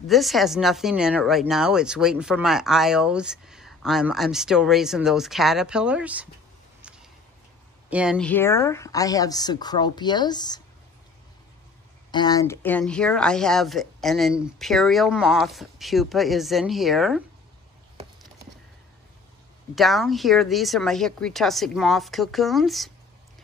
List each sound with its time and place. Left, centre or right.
0.0 s speech: centre
6.8 s a sound: centre
7.9 s speech: centre
12.1 s speech: centre
19.7 s speech: centre